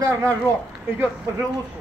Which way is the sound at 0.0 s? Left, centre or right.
Right.